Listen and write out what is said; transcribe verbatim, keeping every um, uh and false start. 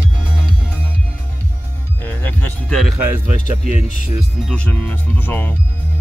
Jak widać, tweetery H S dwadzieścia pięć z tym dużym, z tą dużą